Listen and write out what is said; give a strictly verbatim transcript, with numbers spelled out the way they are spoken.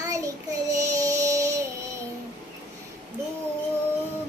मालिक रे.